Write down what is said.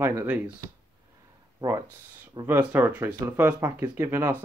Playing at these. Right, reverse territory. So the first pack is giving us